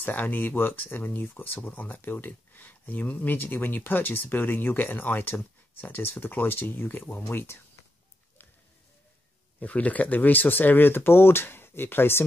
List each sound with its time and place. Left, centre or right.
0.0 s speech: left
9.6 s speech: left